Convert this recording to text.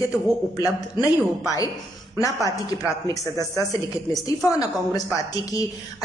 तो वो उपलब्ध नहीं हो पाए। ना पार्टी की प्राथमिक सदस्यता से लिखित में इस्तीफा, ना कांग्रेस पार्टी की।